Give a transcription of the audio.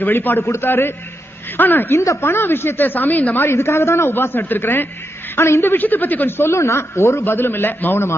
வெளிப்பாடு கொடுத்தாரு. ஆனா இந்த பண விஷயத்தை சாமி இந்த மாதிரி இதுக்காக தான் நான் உபவாசம் எடுத்திருக்கிறேன், ஆனா இந்த விஷயத்தை பத்தி கொஞ்சம் சொல்லணும்னா ஒரு பதிலும் இல்ல, மௌனமா.